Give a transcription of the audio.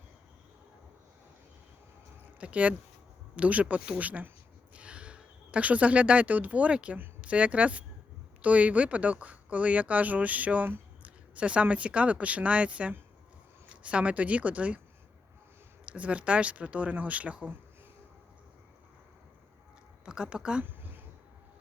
Таке дуже потужне. Так що заглядайте у дворики. Це якраз той випадок, коли я кажу, що все саме цікаве починається саме тоді, коли звертаєш з протореного шляху. Пока-пока.